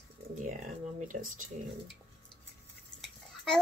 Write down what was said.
Yeah, Mommy does too. I